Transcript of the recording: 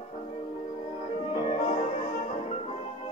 (no speech)